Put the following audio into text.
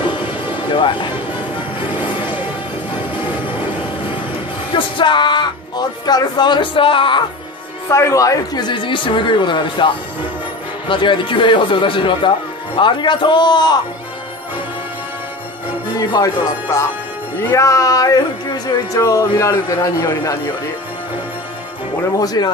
やばい。よっしゃー、お疲れ様でした。最後は F91 に締めくることができた。間違えて救援要請を出してしまった。ありがとう、いいファイトだった。いやー、F91 を見られて何より何より。俺も欲しいな。